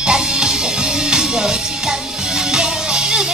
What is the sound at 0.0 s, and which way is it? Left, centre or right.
Music, centre.